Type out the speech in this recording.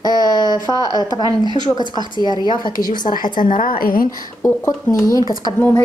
فطبعا الحشوه كتبقى اختيارية، فكيجيو صراحة رائعين وقطنيين، كتقدموهم.